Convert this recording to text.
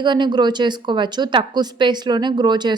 Grow చేసుకోవచ్చు, తక్కువ స్పేస్లోనే grow.